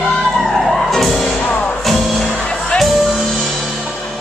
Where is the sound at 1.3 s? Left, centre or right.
Left.